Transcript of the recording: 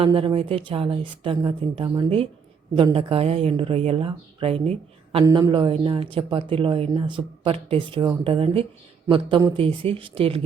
అందరం అయితే చాలా ఇష్టంగా తింటామండి దొండకాయ ఎండు రొయ్యల ఫ్రైని. అన్నంలో అయినా చపాతీలో అయినా సూపర్ టేస్ట్గా ఉంటుందండి. మొత్తము తీసి స్టీల్.